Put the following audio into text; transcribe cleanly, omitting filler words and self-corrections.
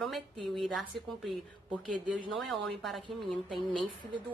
Prometeu irá se cumprir, porque Deus não é homem para que minta, e nem filho do